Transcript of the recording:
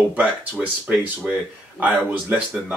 Back to a space where I was less than.